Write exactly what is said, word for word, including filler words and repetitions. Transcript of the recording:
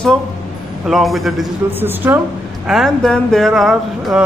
Along with the digital system. And then there are uh,